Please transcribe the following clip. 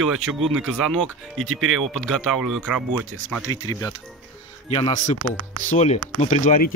Чугунный казанок, и теперь я его подготавливаю к работе. Смотрите, ребят, я насыпал соли, но предварительно.